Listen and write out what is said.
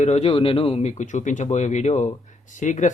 ఈరోజు నేను మీకు చూపించబోయే వీడియో శీఘ్ర.